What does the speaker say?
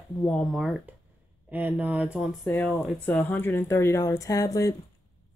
Walmart, and it's on sale. It's a $130 tablet.